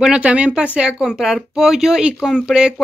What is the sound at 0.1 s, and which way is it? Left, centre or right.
A woman's voice, right.